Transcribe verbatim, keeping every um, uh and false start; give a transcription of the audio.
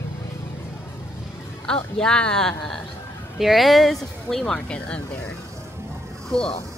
Oh yeah, there is a flea market on there. Cool.